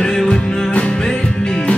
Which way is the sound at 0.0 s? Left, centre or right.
Centre.